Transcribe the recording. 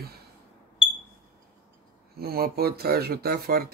Nu mă pot ajuta foarte.